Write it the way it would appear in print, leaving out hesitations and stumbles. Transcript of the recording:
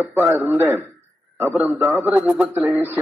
இருந்தேன். அப்புறம் தாபர யுகத்திலே.